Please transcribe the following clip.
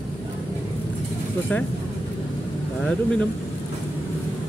Selesai, baru minum.